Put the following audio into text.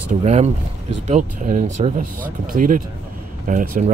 The ram is built and in service, completed, and it's in.